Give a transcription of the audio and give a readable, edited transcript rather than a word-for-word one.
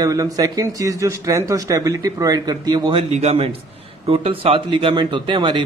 Second चीज जो strength और स्टेबिलिटी प्रोवाइड करती है वो है ligaments. Total 7 ligament होते हैं हमारे।